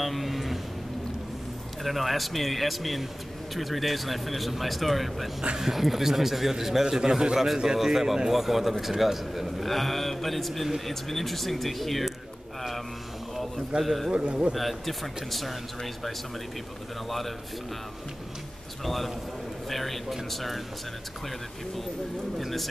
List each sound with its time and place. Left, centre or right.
0.0 s vehicle: centre
1.8 s a man's voice: centre
9.6 s speech: centre
13.8 s speech: centre
14.2 s speech: right
14.5 s speech: centre
18.9 s speech: centre
22.4 s speech: centre